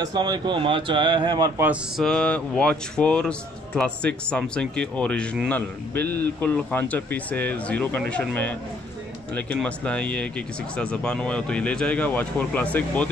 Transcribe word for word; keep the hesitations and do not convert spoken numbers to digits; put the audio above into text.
अस्सलाम वालेकुम। आज आया है हमारे पास watch four classic Samsung की ओरिजिनल, बिल्कुल खांचा पीस है, ज़ीरो कंडीशन में है, लेकिन मसला है ये है कि किसी के साथ ज़बान हुआ है तो ये ले जाएगा। Watch four classic बहुत।